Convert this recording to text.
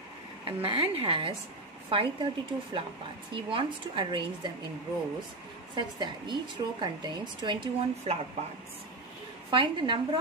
A man has 532 flower pots. He wants to arrange them in rows such that each row contains 21 flower pots. Find the number